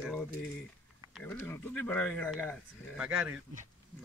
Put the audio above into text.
Questi sono tutti bravi ragazzi. Magari.